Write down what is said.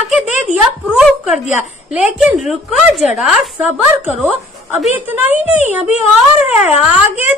के दे दिया, प्रूव कर दिया। लेकिन रुको जरा, सब्र करो, अभी इतना ही नहीं, अभी और है आगे।